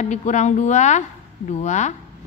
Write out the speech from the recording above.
Dikurang 2, 2.